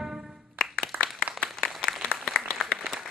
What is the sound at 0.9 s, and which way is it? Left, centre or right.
Applause, right.